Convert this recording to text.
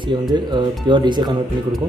வந்து pure டிசியை convert பண்ணி கொடுக்கும்.